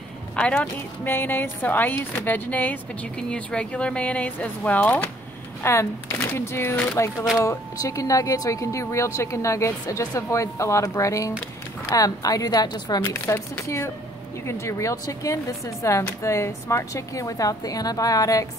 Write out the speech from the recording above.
I don't eat mayonnaise, so I use the Vegenaise, but you can use regular mayonnaise as well. You can do like the little chicken nuggets, or you can do real chicken nuggets. Just avoid a lot of breading. I do that just for a meat substitute. You can do real chicken. This is the Smart Chicken without the antibiotics.